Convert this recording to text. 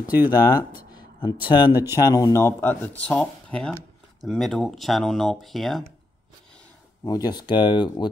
Do that and turn the channel knob at the top here, the middle channel knob here. We'll just go, we'll